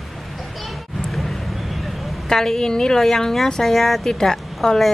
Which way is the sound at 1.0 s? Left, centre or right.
Centre.